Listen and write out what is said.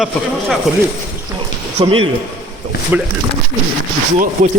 Фамілію. Фамілію. Бля. Потім.